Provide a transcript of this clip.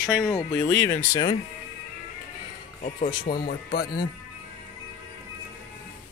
Train will be leaving soon. I'll push one more button.